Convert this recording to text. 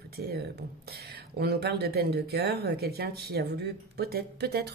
Écoutez, bon, on nous parle de peine de cœur, quelqu'un qui a voulu peut-être.